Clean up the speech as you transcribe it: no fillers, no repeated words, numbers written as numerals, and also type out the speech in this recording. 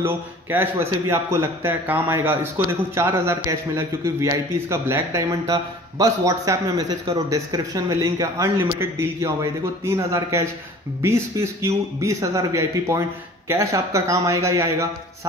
लो cash, वैसे भी आपको लगता है काम आएगा। इसको देखो 4000 कैश मिला क्योंकि वीआईपी इसका ब्लैक डायमंड था। बस व्हाट्सएप में मैसेज करो, डिस्क्रिप्शन में लिंक है, अनलिमिटेड डील किया हुआ भाई। देखो 3000 cash, 20 piece Q, 20,000 VIP point, cash आपका काम आएगा ही आएगा।